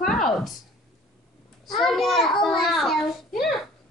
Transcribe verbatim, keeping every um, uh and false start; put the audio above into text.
Out. I'll do it all myself. Yeah.